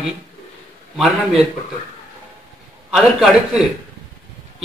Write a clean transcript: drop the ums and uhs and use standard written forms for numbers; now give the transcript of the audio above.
மரணம் ஏற்பட்டது. அதற்கு அடுத்து.